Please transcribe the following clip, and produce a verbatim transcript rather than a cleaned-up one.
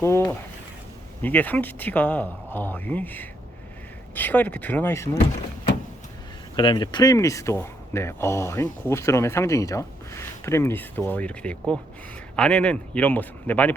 또 이게 삼지티가 아, 이 키가 이렇게 드러나 있으면, 그 다음에 이제 frameless door, 네, 어, 고급스러움의 상징이죠. Frameless door 이렇게 돼 있고 안에는 이런 모습. 네, 많이.